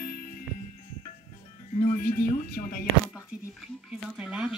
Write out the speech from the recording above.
Nos vidéos, qui ont d'ailleurs remporté des prix, présentent un large